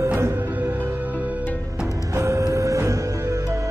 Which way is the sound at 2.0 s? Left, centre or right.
Right.